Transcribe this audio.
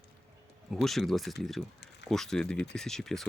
Горщик 20 літрів коштує 2500.